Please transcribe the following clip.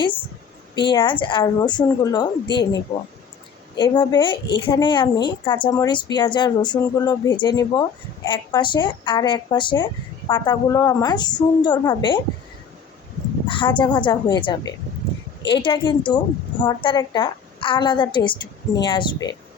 পেঁয়াজ আর রসুনগুলো দিয়ে নিব। এভাবে এখানেই আমি কাঁচামরিচ, পেঁয়াজ আর রসুনগুলো ভেজে নিব এক পাশে, আর এক পাশে পাতাগুলো আমার সুন্দরভাবে ভাজা ভাজা হয়ে যাবে। এটা কিন্তু ভর্তার একটা আলাদা টেস্ট নিয়ে আসবে।